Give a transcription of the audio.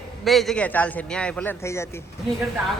બે જગ્યાએ ચાલશે, ન્યાય ભલે ને થઈ જતી. એની કરતા.